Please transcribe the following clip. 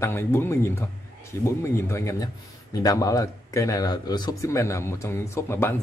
Tăng lên 40.000 thôi, chỉ 40.000 thôi anh em nhé. Mình đảm bảo là cây này là ở shop Shipman là một trong những shop mà bán.